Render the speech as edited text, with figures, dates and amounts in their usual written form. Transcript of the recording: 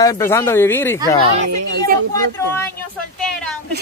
Empezando a vivir, hija. Ajá, llevo 4 años soltera.